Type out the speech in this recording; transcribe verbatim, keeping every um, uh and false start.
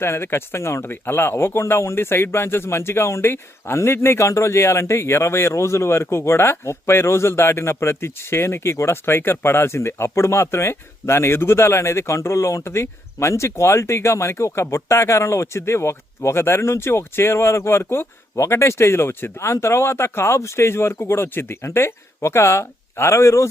అనేది ఖచ్చితంగా ఉంటుంది. అలా అవ్వకుండా ఉండి సైడ్ బ్రాంచెస్ మంచిగా ఉండి అన్నిటినీ కంట్రోల్ చేయాలంటే ఇరవై రోజుల వరకు కూడా, ముప్పై రోజులు దాటిన ప్రతి చేనికి కూడా స్ట్రైకర్ పడాల్సిందే. అప్పుడు మాత్రమే దాని ఎదుగుదల అనేది కంట్రోల్లో ఉంటుంది. మంచి క్వాలిటీగా మనకి ఒక బుట్టాకారంలో వచ్చింది. ఒక ఒక దరి నుంచి ఒక చీర వరకు వరకు ఒకటే స్టేజ్లో వచ్చింది. దాని తర్వాత కాపు స్టేజ్ వరకు కూడా వచ్చింది. అంటే ఒక అరవై రోజులు.